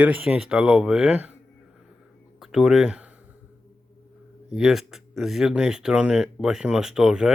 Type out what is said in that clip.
Pierścień stalowy, który jest z jednej strony właśnie ma stożek.